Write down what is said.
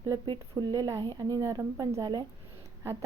आपलं पीठ फुललेलं आहे आणि नरम पण झालं आहे. आता.